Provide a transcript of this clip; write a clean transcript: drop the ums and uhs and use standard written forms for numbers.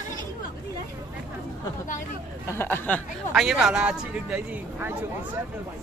Anh ấy bảo là chị đứng đấy thì ai chụp thì sẽ được.